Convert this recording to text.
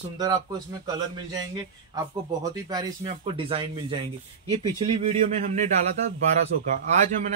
सुंदर आपको इसमें कलर मिल जाएंगे, आपको बहुत ही प्यारे इसमें आपको डिजाइन मिल जाएंगे। ये पिछली वीडियो में हमने डाला था 1200 का, आज हमने।